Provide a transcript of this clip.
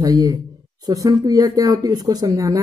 समझाइए। श्वसन क्रिया क्या होती है उसको समझाना।